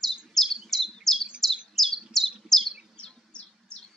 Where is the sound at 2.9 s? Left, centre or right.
Left.